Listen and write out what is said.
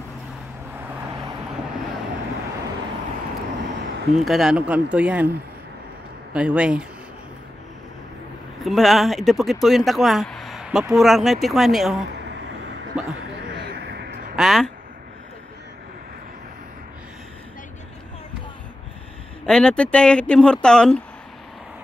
Kadanong kami to yan. Ay, wey. Kumba, ito pa kituyin ta ko ha. Mapurar nga iti kwa ni oh. Ah? Ay, natitay Tim Horton.